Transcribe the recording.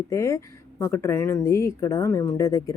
అయితే మాకు ట్రైన్ ఉంది ఇక్కడ మేము ఉండే దగ్గర.